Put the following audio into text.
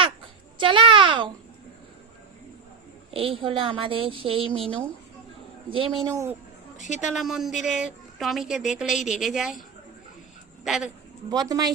চালাও। এই হলো আমাদের সেই মিনু, যে মিনু শীতলা মন্দিরে টমিকে দেখলেই রেগে যায়, তার বদমাই।